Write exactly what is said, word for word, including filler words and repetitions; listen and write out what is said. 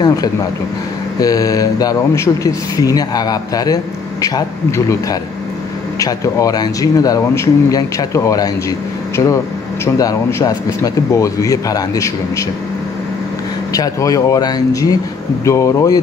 خدمتتون، در واقع می‌شه که سینه عقب‌تره، کت جلوتره. کت آرنجی، اینو در واقع می‌شه می‌گن کت آرنجی. چرا؟ چون در واقع می‌شه از قسمت بازویی پرنده شروع می‌شه. کت های آرنجی دارای.